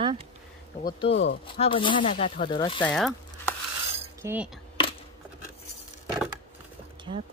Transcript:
이것도 화분이 하나가 더 늘었어요. 이렇게.